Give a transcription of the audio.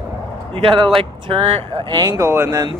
You gotta like turn angle and then.